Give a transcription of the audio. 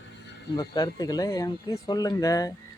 உங்கள் கருத்துக்களை எனக்கு சொல்லுங்கள்.